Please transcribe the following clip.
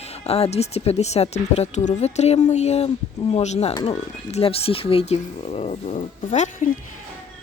250 температуру витримує, можна, ну, для всіх видів поверхонь.